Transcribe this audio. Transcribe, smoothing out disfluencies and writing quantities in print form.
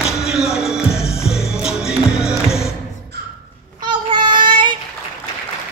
All right.